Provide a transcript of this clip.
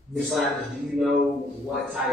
Ms. Lavish, do you know what type